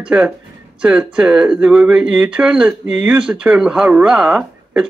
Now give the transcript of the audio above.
You use the term hara, it's